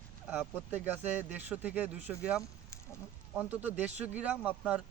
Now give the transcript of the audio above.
প্রত্যেক গাছে 150 থেকে 200 গ্রাম, অন্তত 150 গ্রাম আপনার।